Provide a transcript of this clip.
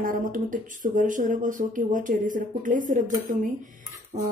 मग तुम्ही ते sugar syrup असो किंवा चेरी सिरप, कुठलेही सिरप जर तुम्ही